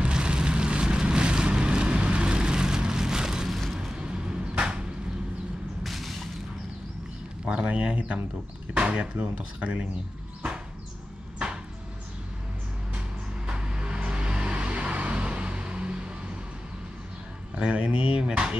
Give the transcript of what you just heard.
Warnanya hitam tuh. Kita lihat dulu untuk sekelilingnya. Reel ini made